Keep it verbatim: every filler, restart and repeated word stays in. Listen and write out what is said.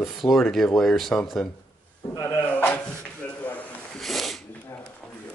The floor to give way or something. I know, that's, that's why I keep.